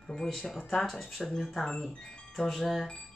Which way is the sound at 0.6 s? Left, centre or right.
Centre.